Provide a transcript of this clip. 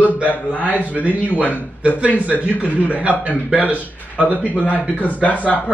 That lies within you and the things that you can do to help embellish other people's life, because that's our purpose.